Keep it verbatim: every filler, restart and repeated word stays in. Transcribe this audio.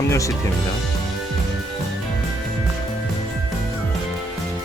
삼 열 시트입니다.